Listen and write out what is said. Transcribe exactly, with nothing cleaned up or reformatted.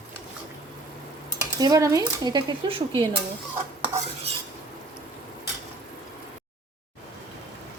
এবার আমি এটাকে একটু শুকিয়ে নেব।